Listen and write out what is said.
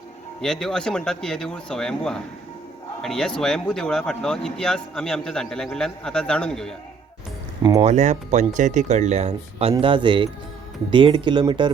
हे देव अशें म्हणटात की हे देवूळ स्वयंभू आहा आनी हे स्वयंभू देवळा फाटलो इतिहास आमी आमच्या जाणटेल्यां कडल्यान आतां जाणून घेवया. मोल्या पंचायती कडल्यान अंदाजे 1.5 किलोमिटर.